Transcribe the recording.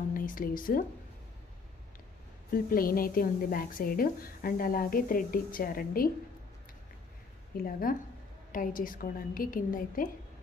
ఉన్నాయి sleeves. Full plain అయితే ఉంది back side. And అలాగే థ్రెడ్ ఇచ్చారండి ఇలాగా టై చేసుకోవడానికి. కింద అయితే.